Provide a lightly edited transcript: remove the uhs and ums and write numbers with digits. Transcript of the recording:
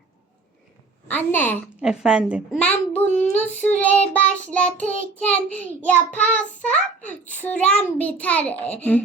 Anne. Efendim. Ben bunu süreye başlatırken yaparsam sürem biter.